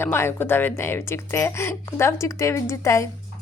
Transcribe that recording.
Маю куди від неї втікти, куди втікти від дітей.